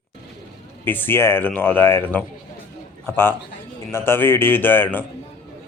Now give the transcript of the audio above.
BC ആയിരുന്നു, അതായിരുന്നു. അപ്പോൾ ഇന്നത്തെ വീഡിയോ ഇതായിരുന്നു.